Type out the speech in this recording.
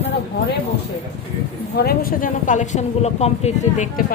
আপনারা ঘরে বসে যেন কালেকশনগুলো কমপ্লিটলি দেখতে পারেন।